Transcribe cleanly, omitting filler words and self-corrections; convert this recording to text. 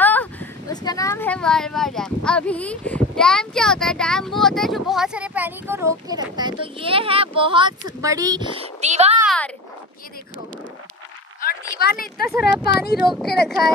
उसका नाम है वारवार डैम। अभी डैम क्या होता है? डैम वो होता है जो बहुत सारे पानी को रोक के रखता है। तो ये है बहुत बड़ी दीवार, ये देखो, और दीवार ने इतना सारा पानी रोक के रखा है।